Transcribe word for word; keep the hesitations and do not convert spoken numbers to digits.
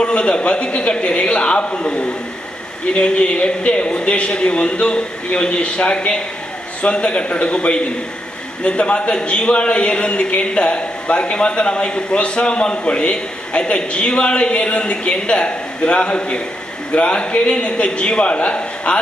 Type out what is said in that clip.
ಪೊರ್ಲುದ ಬದುಕು ಕಟ್ಟೆರೆಗಳ ಆಪುಂಡು. ಈ ಒಂಜಿ ಎಡ್ಡೆ ಉದ್ದೇಶದ ಒಂದು ಈ ಒಂಜಿ ಶಾಖೆ ಸ್ವಂತ ಕಟ್ಟಡಕ್ಕೂ ಬೈದಿನಿ. ನೆತ್ತ ಮಾತ್ರ ಜೀವಾಳ ಏರಂದು ಕೆಂಡ ಬಾಕಿ ಮಾತ್ರ ನಮಗೆ ಪ್ರೋತ್ಸಾಹ ಮಾಡ್ಕೊಳ್ಳಿ ಆಯ್ತಾ. ಜೀವಾಳ ಏರಂದು ಕೆಂಡ ಗ್ರಾಹಕರು ಗ್ರಾಹಕರೇ ನೆತ್ತ ಜೀವಾಳ. ಆ.